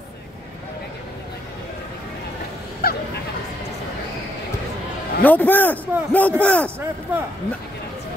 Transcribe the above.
No pass! No pass! Wrap him up. No.